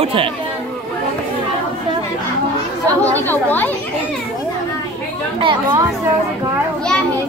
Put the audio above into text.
Tech. Holding a what? At Ross, there was a guy. Yeah.